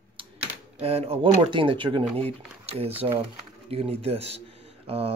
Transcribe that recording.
And one more thing that you're going to need is you're going to need this.